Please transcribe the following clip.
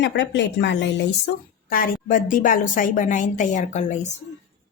આપણે પ્લેટમાં લઈ લઈશું. તો આ રીતે બધી બાલુશાહી બનાવીને તૈયાર કરી લઈશું.